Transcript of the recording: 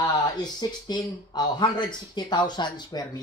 Is 160,000 square meters.